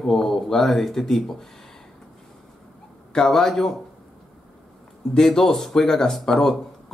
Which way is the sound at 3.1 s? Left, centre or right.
Centre.